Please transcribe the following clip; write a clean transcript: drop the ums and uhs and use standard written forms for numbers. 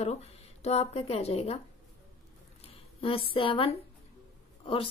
करो तो आपका क्या आ जाएगा 7 और।